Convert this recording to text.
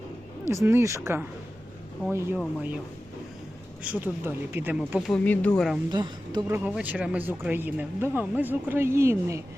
Знижка. Ой, йо-моє. Що тут далі? Підемо по помідорам, да? Доброго вечора, ми з України. Да, ми з України.